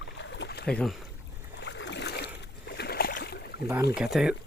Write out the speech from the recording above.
এখন ধান খেতে।